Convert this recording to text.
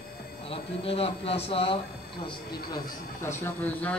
A la primera plaza de clasificación provisoria.